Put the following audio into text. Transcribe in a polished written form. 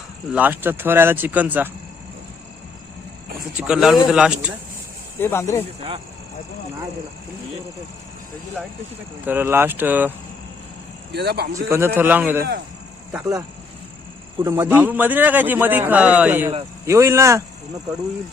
लास्टचा थर आहे आता चिकनचा. असं चिकन लावून घेतो लास्ट. ए बांद्रे. तर लास्ट चिकनचा थर लावून घेतोय. टाकला कुठं मध्ये? मध्ये नाही टाकायची, मध्ये हे होईल ना. पूर्ण कडू येईल.